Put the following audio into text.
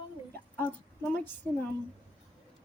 Ya, atlamak istemiyorum.